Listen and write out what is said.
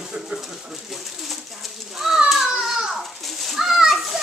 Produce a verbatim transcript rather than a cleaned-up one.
Up to one hundred thousand dollars in total protection.